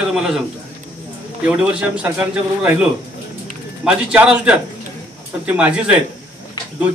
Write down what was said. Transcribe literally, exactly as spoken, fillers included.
तुम्हाला सांगतो, एवढे वर्ष आम्ही सरकारच्या बरोबर राहिलो. माझी चार असू द्यात, पण ते माझीच आहेत.